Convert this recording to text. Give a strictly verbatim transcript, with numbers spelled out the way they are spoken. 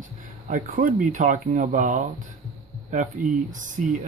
I could be talking about F E C.